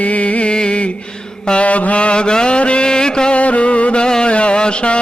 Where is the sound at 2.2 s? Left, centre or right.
Left.